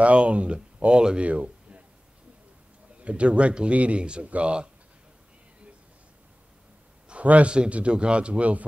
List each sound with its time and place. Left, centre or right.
0.0 s a man's voice: right
1.2 s a sound: right
3.0 s a man's voice: right
7.1 s speech: right